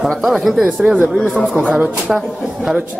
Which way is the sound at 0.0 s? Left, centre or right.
Centre.